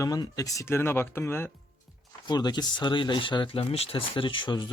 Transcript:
Eksiklerine baktım ve buradaki sarıyla işaretlenmiş testleri çözdüm.